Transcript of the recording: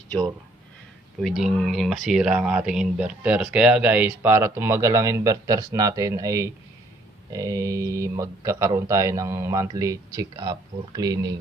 Pwedeng masira ang ating inverters. Kaya guys, para tumagal ang inverters natin ay magkakaroon tayo ng monthly check up or cleaning.